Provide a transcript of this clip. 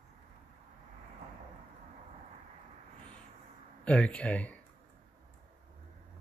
Okay.